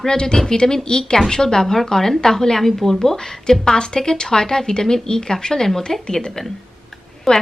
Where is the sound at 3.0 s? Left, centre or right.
Centre.